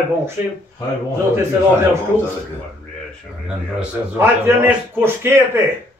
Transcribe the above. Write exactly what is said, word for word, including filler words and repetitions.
Bonshin, Zoti se do të shkruft. Hajde jeni kushketi.